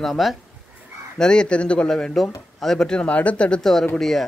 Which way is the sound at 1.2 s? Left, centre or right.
Centre.